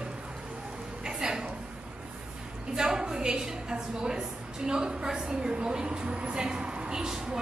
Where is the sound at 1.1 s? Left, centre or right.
Centre.